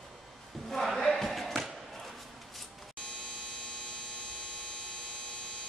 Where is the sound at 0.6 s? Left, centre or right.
Centre.